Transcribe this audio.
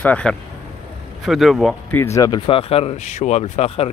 فاخر، feu de bois، بيتزا بالفاخر، الشوا بالفاخر.